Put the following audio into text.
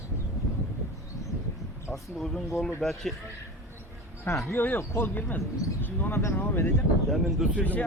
Aslında uzun kollu belki. Ha, yok yok, kol girmez. Şimdi ona ben hava vereceğim. Demin tutuyordum. Şey.